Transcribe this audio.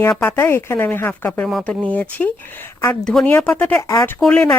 পাতা এখানে আমি হাফ কাপের মতো নিয়েছি। আর ধনিয়া পাতাটা অ্যাড করলে না